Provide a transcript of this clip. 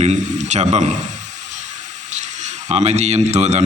ஜெபம். அமைதியின் தூதன்.